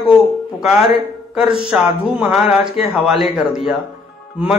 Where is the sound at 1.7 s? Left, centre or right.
Centre.